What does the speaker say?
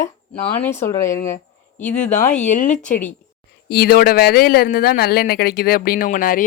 நானே சொல்கிறேன் இருங்க. இதுதான் எள்ளு செடி. இதோட விதையிலேருந்து தான் நல்லெண்ணெய் கிடைக்குது அப்படின்னு உங்கள் நிறைய.